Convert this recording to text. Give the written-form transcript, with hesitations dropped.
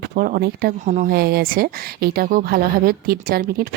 পর অনেকটা ঘন হয়ে গেছে। এইটাকেও ভালোভাবে 3-4 মিনিট।